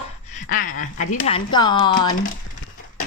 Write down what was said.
อธิษฐานก่อน